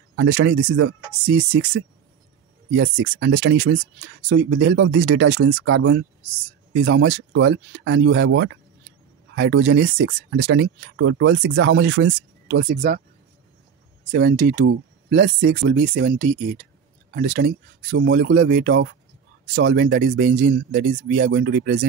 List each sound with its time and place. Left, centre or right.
0.1 s speech: right
14.1 s speech: right
15.8 s speech: right